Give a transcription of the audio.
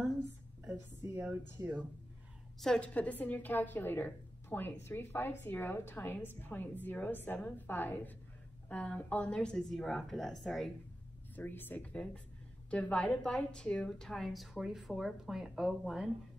Of CO2. So to put this in your calculator, 0.350 times 0.075, oh, and there's a zero after that, sorry, 3 sig figs, divided by 2 times 44.01.